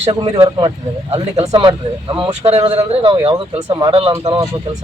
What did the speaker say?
ಮೀರಿ ವರ್ಕ್ ಮಾಡ್ತಿದ್ದೇವೆ, ಅಲ್ಲಿ ಕೆಲಸ ಮಾಡ್ತಿದ್ದೇವೆ. ನಮ್ಮ ಮುಷ್ಕರ ಇರೋದೇನೆಂದ್ರೆ ನಾವು ಯಾವುದೋ ಕೆಲಸ ಮಾಡಲ್ಲ ಅಂತನೋ ಅಥವಾ ಕೆಲಸ.